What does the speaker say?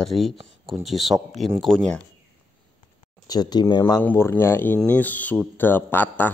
Dari kunci sok inkonya. Jadi memang murnya ini sudah patah.